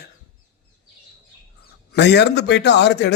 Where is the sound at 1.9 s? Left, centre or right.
Left.